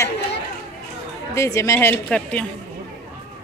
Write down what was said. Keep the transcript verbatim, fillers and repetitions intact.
दीजिए, मैं हेल्प करती हूँ।